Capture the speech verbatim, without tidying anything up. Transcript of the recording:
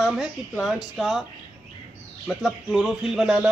काम है कि प्लांट्स का मतलब क्लोरोफिल बनाना।